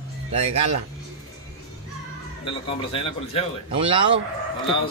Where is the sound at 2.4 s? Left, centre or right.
Centre.